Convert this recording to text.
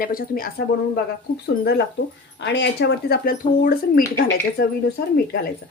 त्यापेक्षा तुम्ही असा बनवून बघा, खूप सुंदर लागतो. आणि याच्यावरतीच आपल्याला थोडंसं मीठ घालायचं, चवीनुसार मीठ घालायचं.